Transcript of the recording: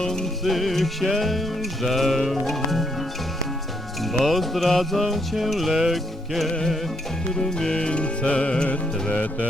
Się rzęs, bo zdradzą cię lekkie rumieńce twe.